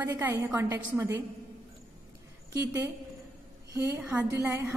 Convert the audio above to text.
मध्ये काय, ह्या कॉन्टॅक्ट्समध्ये की ते हे हा दिला आहे.